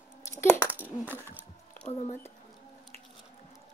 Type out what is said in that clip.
Okey. Dur. Olamadı.